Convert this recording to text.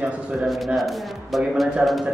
Yang sesuai dengan minat. Bagaimana cara mencari